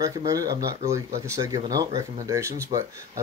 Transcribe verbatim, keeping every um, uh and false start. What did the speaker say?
Recommend it. I'm not really, like I said, giving out recommendations, but I